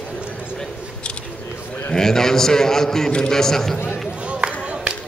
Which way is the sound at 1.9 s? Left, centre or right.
Centre.